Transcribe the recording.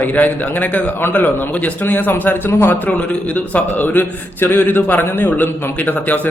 വൈരാഗ്യം അങ്ങനെയൊക്കെ ഉണ്ടല്ലോ. നമുക്ക് ജസ്റ്റ് ഒന്ന് ഞാൻ സംസാരിച്ചെന്ന് മാത്രമേ ഉള്ളൂ, ഒരു ചെറിയൊരു ഇത് പറഞ്ഞതേ ഉള്ളൂ. നമുക്കിതിന്റെ സത്യാവസ്ഥ.